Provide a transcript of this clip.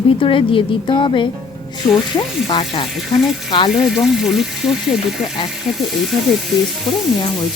ভিতরে দিয়ে দিতে হবে সর্ষে বাটা। এখানে কালো এবং হলুদ সর্ষে দুটো একসাথে এইভাবে পেস্ট করে নেওয়া হয়েছে।